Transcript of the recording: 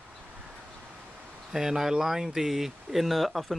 And I line the inner oven